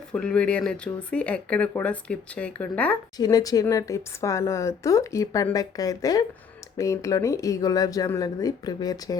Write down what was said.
Full వీడియోని చూసి ఎక్కడ కూడా స్కిప్ చేయకుండా చిన్న చిన్న టిప్స్ ఫాలో అవుతూ ఈ పండగకి అయితే మీ ఇంట్లోని ఈ గులాబ్ జాములు అనేది ప్రిపేర్ చేయండి.